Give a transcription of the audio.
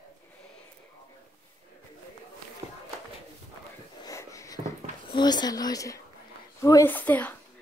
Wo ist er, Leute? Wo ist der?